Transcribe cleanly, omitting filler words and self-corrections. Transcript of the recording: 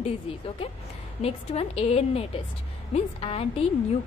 Disease. Okay, next one ANA test means anti-nuclear.